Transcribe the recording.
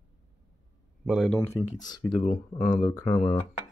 But I don't think it's visible under camera.